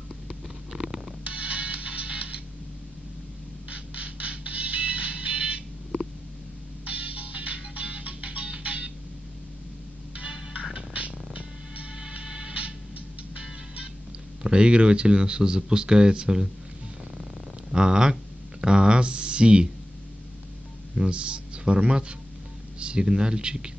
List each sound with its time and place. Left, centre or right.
0.7 s music: right
3.7 s music: right
6.8 s music: right
10.9 s music: right
14.4 s speech: right
17.2 s purr: right
18.6 s a sound: right
20.9 s speech: right